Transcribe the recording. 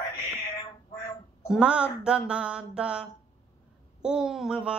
Надо, надо умываться.